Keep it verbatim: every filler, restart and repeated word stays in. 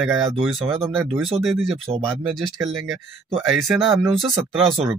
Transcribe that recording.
कहा यार दो ही सौ है, तो हमने दो ही सौ दे दीजिए, सौ बाद में एडजस्ट कर लेंगे। तो ऐसे ना हमने उनसे सत्रह सौ रुपये।